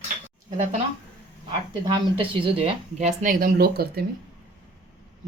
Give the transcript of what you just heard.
याला आता ना 8 ते 10 मिनटं शिजू देऊया. गॅस ना एकदम लो करते मी.